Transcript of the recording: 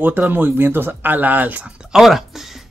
Otros movimientos a la alza. Ahora,